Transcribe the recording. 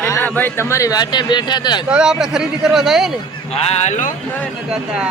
ના ભાઈ, તમારી વાટે બેઠા હતા. તો હવે આપણે ખરીદી કરવા જઈએ ને? હા, હાલો.